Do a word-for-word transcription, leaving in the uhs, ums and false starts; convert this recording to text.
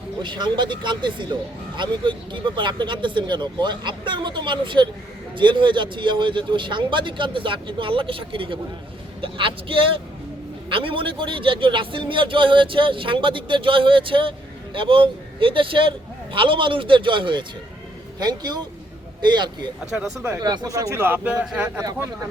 ওই সাংবাদিক কাঁদতেছিল। আমি কই, কি ব্যাপার, আপনি কাঁদতেছেন কেন? কয়, আপনার মতো মানুষের জেল হয়ে যাচ্ছে, ইয়া হয়ে যাচ্ছে। ওই সাংবাদিক কাঁদতেছে, একদম আল্লাহকে সাক্ষী রেখে বলি। তো আজকে আমি মনে করি যে একজন রাসেল মিয়ার জয় হয়েছে, সাংবাদিকদের জয় হয়েছে এবং এদেশের ভালো মানুষদের জয় হয়েছে। Thank you, এই আর কি। আচ্ছা রাসেল ভাই, একটা প্রশ্ন ছিল, আপনি এ- এতক্ষণ।